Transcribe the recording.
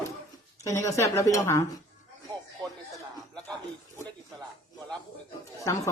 แค่นี้ก็แซ่บแล้วพี่น้องค่ะ 6 คนในสนาม แล้วก็มีผู้เล่นอิสระตัวรับหนึ่งตัว ตำของ